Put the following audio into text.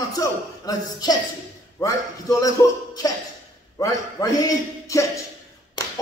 My toe, and I just catch it, right? He throw left hook, catch, right? Right hand, catch.